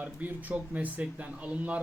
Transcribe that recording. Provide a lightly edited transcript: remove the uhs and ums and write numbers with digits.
Birçok meslekten alımlar.